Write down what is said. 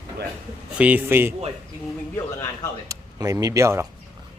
ฟรีฟรี กล้วยกินวิ่งเบี้ยวละงานเข้าเลย ไม่มีเบี้ยวหรอก